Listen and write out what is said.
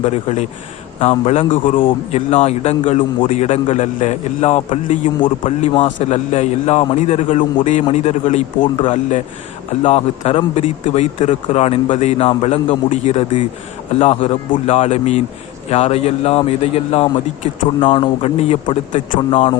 நண்பர்களே, நாம் விளங்குகிறோம், எல்லா இடங்களும் ஒரு இடங்கள் அல்ல, எல்லா பள்ளியும் ஒரு பள்ளிவாசல் அல்ல, எல்லா மனிதர்களும் ஒரே மனிதர்களைப் போன்று அல்ல. அல்லாஹ் தரம் பிரித்து வைத்திருக்கிறான் என்பதை நாம் விளங்க முடிகிறது. அல்லாஹ் ரப்புல் ஆலமீன் யாரையெல்லாம் எதையெல்லாம் மதிக்கச் சொன்னானோ, கண்ணியப்படுத்தச் சொன்னானோ.